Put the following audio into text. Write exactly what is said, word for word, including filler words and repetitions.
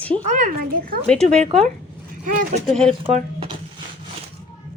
ও মামা, দেখো। বেটু, বের কর। হ্যাঁ। একটু হেল্প কর।